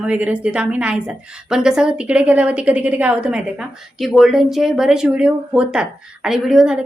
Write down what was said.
वगैरे असते तर आम्ही नाही जात. पण कसं तिकडे गेल्यावरती कधी कधी काय होतं माहिती आहे का, की गोल्डनचे बरेच व्हिडिओ होतात आणि व्हिडिओ झाले.